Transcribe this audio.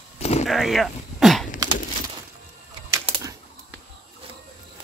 Aya.